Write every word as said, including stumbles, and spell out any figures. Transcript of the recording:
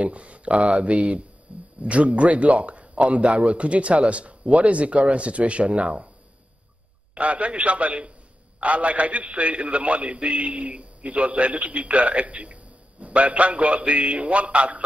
Uh, the gridlock on that road. Could you tell us what is the current situation now? Uh, thank you, Chamberlain. Uh, like I did say in the morning, the it was a little bit uh, hectic. But thank God the one at